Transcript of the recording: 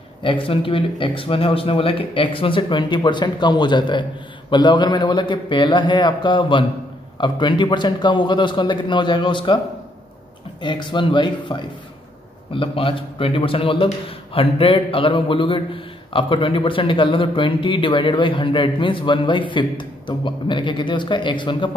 X1 की value x1 है, उसने बोला कि x1 से 20% कम हो जाता है। मतलब अगर मैंने बोला कि पहला है आपका 1, अब 20% कम होगा तो उसका मतलब कितना हो जाएगा उसका x1 by 5, मतलब 5, 20% का मतलब 100। अगर मैं बोलूँ कि आपका 20% निकालना तो 20 divided by 100 means 1/5। तो मैंने क्या कहते हैं उसका x1 का।